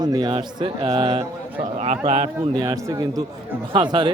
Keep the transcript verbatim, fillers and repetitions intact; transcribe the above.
নিয়ে আসছে, আহ, প্রায় আট মণ নিয়ে আসছে, কিন্তু বাজারে।